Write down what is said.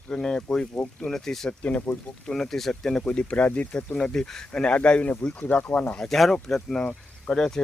ને કોઈ ભોગતું નથી, સત્યને કોઈ ભોગતું નથી, સત્યને કોઈ દી પરાજિત થતું નથી અને આ ગાયોને ભૂખ્યું રાખવાના હજારો પ્રયત્ન કરે છે.